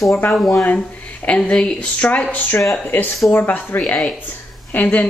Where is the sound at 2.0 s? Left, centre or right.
Left.